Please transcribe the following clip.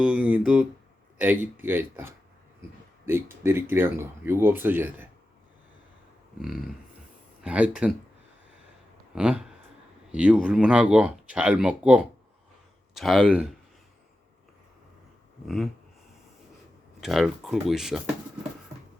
등이도 애기띠가 있다. 내리끼리 한 거. 요거 없어져야 돼. 하여튼, 어? 이유 불문하고 잘 먹고 잘, 응? 잘 크고 있어.